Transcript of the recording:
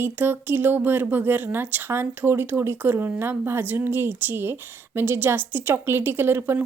इथं किलोभर भगर ना छान थोडी थोडी करून ना भाजून घ्यायची आहे, म्हणजे जास्ती चॉकलेटी कलर पण.